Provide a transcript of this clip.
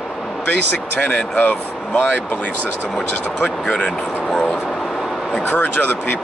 Basic tenet of my belief system, which is to put good into the world, encourage other people.